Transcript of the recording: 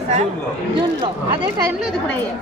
జూన్లో అదే టైంలో ఇది కూడా వేయాలి.